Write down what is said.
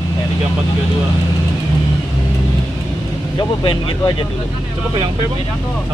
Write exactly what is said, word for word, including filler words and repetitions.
Tiga empat tiga dua. Coba band gitu aja dulu. Coba ke yang P, Bang.